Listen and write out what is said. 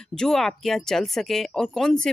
जो आपके यहाँ चल सके और कौन से।